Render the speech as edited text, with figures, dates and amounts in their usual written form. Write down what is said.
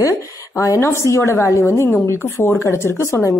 என் of சியோட value வந்து இங்க உங்களுக்கு 4 கிடைச்சிருக்கு. ஸோ நம்ம